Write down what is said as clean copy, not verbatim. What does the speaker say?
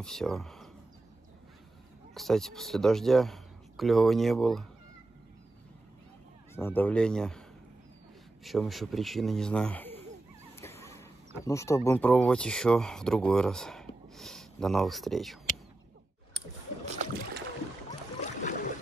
Все. Кстати, после дождя клёва не было. На давление. В чем еще причина, не знаю. Ну что, будем пробовать еще в другой раз. До новых встреч.